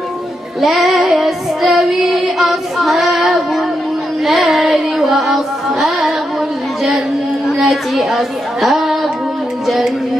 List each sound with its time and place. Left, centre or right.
0.6 s child singing: centre
4.2 s music: centre
7.4 s speech: centre
9.7 s a sound: centre